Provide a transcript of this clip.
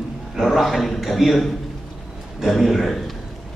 للراحل الكبير جميل رزق.